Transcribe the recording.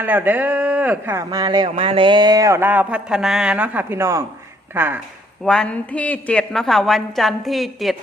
แล้วเด้อค่ะ มาแล้วมาแล้วลาวพัฒนาเนาะค่ะ พี่น้องค่ะ วันที่7เนาะค่ะ วันจันทร์ที่7